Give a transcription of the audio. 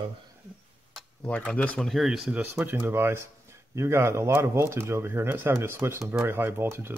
Like on this one here, you see the switching device. You got a lot of voltage over here, and it's having to switch some very high voltages.